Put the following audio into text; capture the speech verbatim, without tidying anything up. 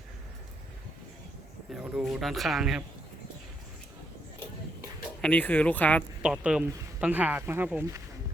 เดี๋ยวดูด้านข้างนะครับ อันนี้คือลูกค้าต่อเติมต่างหากนะครับผม